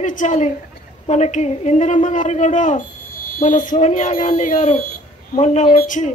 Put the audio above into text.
జీవించాలి. మనకి ఇందిరమ్మ గారు కూడా, మన సోనియా గాంధీ గారు మొన్న వచ్చి.